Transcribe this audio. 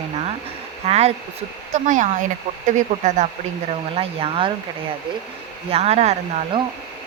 ஹேருக்கு சுத்தமாக எனக்கு கொட்டவே கொட்டாது அப்படிங்கிறவங்கலாம் யாரும் கிடையாது. யாராக இருந்தாலும்.